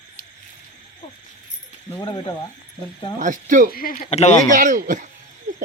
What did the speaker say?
నువ్వు కూడా పెట్టవా? ఫస్ట్ అట్లా. కాదు.